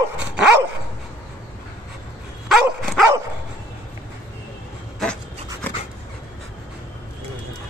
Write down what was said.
(no speech)